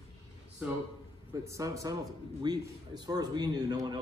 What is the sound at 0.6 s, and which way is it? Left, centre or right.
A man's voice, centre.